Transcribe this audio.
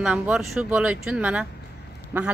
Bor shu bola uchun mana.